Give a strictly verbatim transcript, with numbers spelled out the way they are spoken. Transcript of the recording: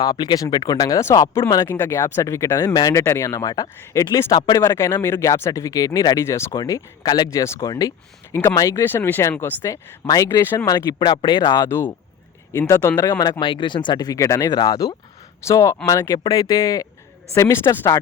Application పెట్టుకుంటాం కదా, so అప్పుడు మనకి ఇంకా గ్యాప్ సర్టిఫికేట్ అనేది మ్యాండటరీ అన్నమాట. అట్లీస్ట్ అప్పటి వరకైనా మీరు గ్యాప్ సర్టిఫికేట్ని రెడీ చేసుకోండి, కలెక్ట్ చేసుకోండి. ఇంకా మైగ్రేషన్ విషయానికి వస్తే, మైగ్రేషన్ మనకి ఇప్పుడప్పుడే రాదు. ఇంత తొందరగా మనకు మైగ్రేషన్ సర్టిఫికేట్ అనేది రాదు. సో మనకి ఎప్పుడైతే సెమిస్టర్ స్టార్ట్.